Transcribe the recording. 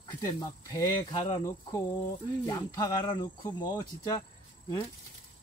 그때 막 배 갈아놓고 양파 갈아놓고 뭐 진짜, 응?